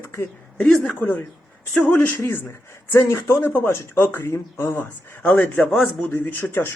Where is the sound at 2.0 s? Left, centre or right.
Left.